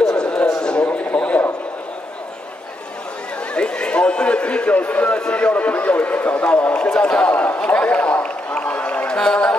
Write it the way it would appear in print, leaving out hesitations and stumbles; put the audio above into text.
热情的球迷朋友。哎，哦，这个794276的朋友已经找到了，现在找到了，好，好，好，来来来。那。